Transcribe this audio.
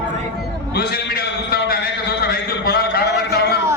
Social మీడియాలో చూస్తా ఉంటే అనేక చోట్ల రైతులు పొలాలు కాలబెడతా ఉన్నారు.